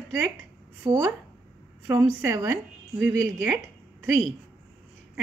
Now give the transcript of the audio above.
Subtract 4 from 7, we will get 3.